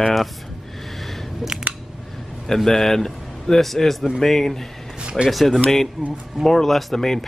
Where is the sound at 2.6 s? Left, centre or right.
Centre.